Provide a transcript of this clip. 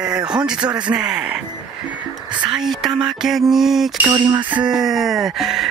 本日はですね、埼玉県に来ております。